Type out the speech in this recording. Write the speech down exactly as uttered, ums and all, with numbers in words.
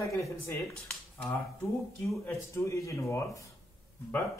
If you see it, uh, two Q H two is involved, but